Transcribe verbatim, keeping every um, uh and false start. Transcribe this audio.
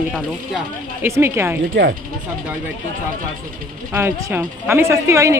निकालो। क्या? इसमें क्या है? ये क्या है? ये सब दाल बैठ के चार चार सौ रुपये। अच्छा, हमें सस्ती वाली।